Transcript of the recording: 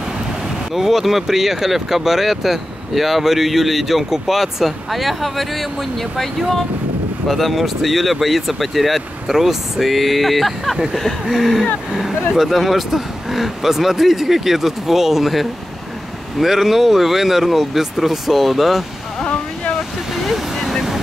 Ну вот мы приехали в Кабарете. Я говорю Юле, идем купаться. А я говорю ему, не пойдем. Потому что Юля боится потерять трусы. Потому что, посмотрите, какие тут волны. Нырнул и вынырнул без трусов, да? А у меня вообще-то есть отдельный.